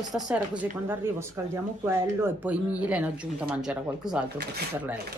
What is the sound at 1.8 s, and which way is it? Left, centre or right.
Speech, centre.